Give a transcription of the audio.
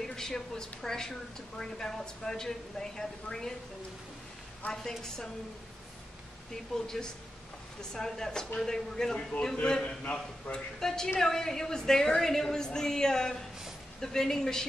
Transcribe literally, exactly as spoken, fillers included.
Leadership was pressured to bring a balanced budget, and they had to bring it, and I think some people just decided that's where they were gonna We vote them do live. and not the pressure. But, you know, it, it was there, and it was the, uh, the vending machine.